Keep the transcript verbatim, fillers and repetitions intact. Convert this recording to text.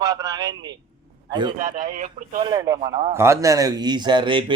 పోతున్నాం ఏంది? అదే సార్, అవి ఎప్పుడు చూడలేదులే మనం. కాదు నాన్న, ఈసారి రేపు.